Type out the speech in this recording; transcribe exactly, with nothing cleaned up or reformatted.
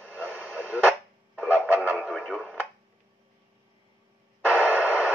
Lanjut. Delapan enam tujuh.